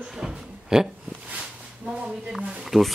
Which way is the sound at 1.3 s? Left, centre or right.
Right.